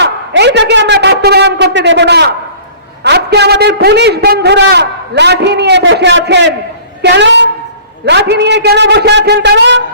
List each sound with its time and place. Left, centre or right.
0.0 s a man's voice: right